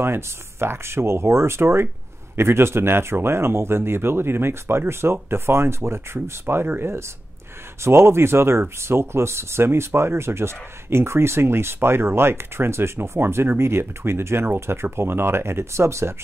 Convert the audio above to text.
Science factual horror story? If you're just a natural animal, then the ability to make spider silk defines what a true spider is. So all of these other silkless semi-spiders are just increasingly spider-like transitional forms, intermediate between the general Tetrapulmonata and its subset,